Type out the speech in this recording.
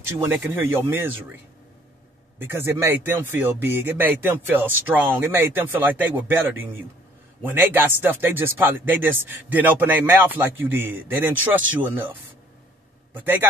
You when they can hear your misery. Because it made them feel big. It made them feel strong. It made them feel like they were better than you. When they got stuff, they just didn't open their mouth like you did. They didn't trust you enough. But they got